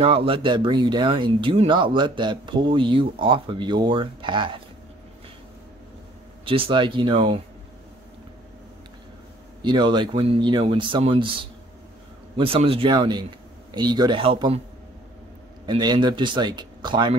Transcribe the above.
Not let that bring you down, and do not let that pull you off of your path. Just like, like when someone's drowning and you go to help them and they end up just like climbing.